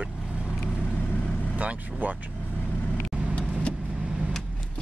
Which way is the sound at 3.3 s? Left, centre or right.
Left.